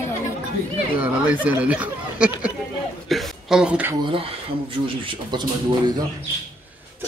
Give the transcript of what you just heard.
يلا الله يسهل عليكم. هما خوت الحواله، هما بجوج هبطوا مع الوالدة.